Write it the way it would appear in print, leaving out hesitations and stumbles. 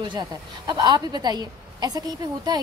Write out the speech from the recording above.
हो जाता है। अब आप ही बताइए, ऐसा कहीं पे होता है?